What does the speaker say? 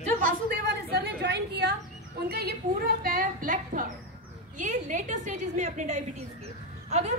जब वासुदेवा ने सर ने ज्वाइन किया, उनका ये पूरा पैर ब्लैक था। ये लेटेस्ट स्टेजेस में अपने डायबिटीज के। अगर